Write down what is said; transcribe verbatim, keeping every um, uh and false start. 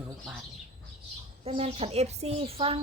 บาดนี้ แต่แม่นคัน FC ฟัง